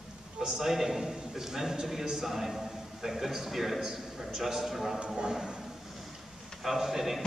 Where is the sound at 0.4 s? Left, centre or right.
Centre.